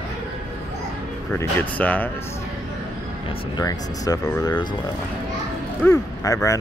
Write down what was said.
Pretty good size. And some drinks and stuff over there as well. Woo! Hi, Brandon.